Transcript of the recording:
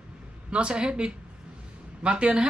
Nó sẽ hết đi. Và tiền hết.